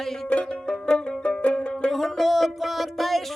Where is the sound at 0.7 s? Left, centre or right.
Left.